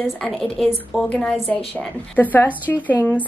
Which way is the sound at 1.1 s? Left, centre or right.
Centre.